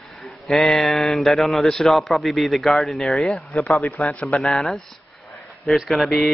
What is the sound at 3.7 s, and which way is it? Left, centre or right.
Speech, left.